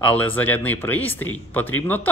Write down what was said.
Але зарядний пристрій потрібно.